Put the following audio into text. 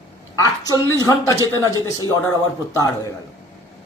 48 ঘন্টা যেতে না যেতে সেই অর্ডার আবার প্রত্যাহার হয়ে গেল।